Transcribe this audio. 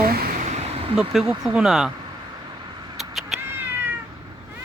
너 배고프구나.